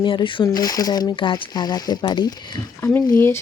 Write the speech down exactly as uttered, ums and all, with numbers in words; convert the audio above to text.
আমি আরও সুন্দর করে আমি গাছ লাগাতে পারি। আমি নিয়ে।